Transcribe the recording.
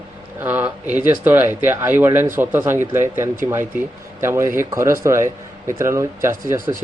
हे जे स्थळ आहे ते आईवडिलांनी स्वतः सांगितलं आहे त्यांची माहिती, त्यामुळे हे खरं स्थळ आहे. मित्रांनो, जास्तीत जास्त.